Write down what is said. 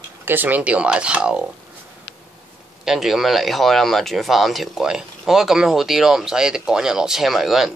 跟住順便掉埋頭，跟住咁樣離開啦嘛，轉翻啱條軌。我覺得咁樣好啲咯，唔使趕人落車咪，如果人。